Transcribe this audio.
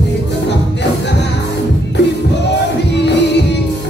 Make the darkness fly before me.